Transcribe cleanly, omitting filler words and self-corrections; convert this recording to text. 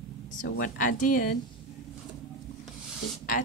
So what I did is I